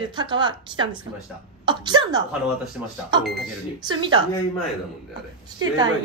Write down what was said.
タカは来たんですか？来ました。あ、来たんだ。お花渡してました。あ、タケルに。それ見た。試合前だもんね、あれ。来てたんや。